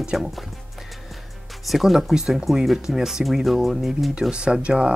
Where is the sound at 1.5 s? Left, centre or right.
Centre.